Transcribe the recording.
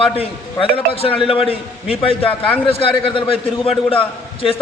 Party ప్రజల పక్షాన నిలబడి మీపై కాంగ్రెస్ కార్యకర్తలపై తిరుగుబాటు కూడా చేస్తా.